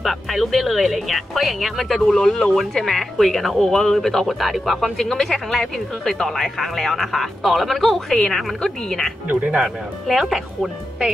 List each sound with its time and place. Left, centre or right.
0.0 s speech: centre
9.3 s speech: right
10.0 s speech: centre